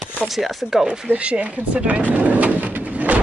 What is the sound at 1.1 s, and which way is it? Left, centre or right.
Speech, right.